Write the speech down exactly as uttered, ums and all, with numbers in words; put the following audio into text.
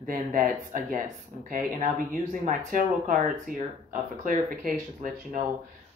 then that's a yes, okay? And I'll be using my tarot cards here uh, for clarification to let you know